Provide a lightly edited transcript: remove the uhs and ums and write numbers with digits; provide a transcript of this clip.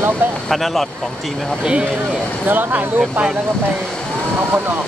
เราไป พานาลอดของจริงนะครับ เดี๋ยวเราถ่ายรูปไปแล้วก็ไปเอาคนออก